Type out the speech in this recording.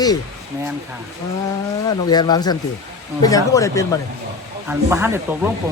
แม่นค่ะ น้องแอนวางสันติเป็นหยังคือบ่ได้เป็นบ่เนี่ย อันบ้านเนี่ยตกลงปลง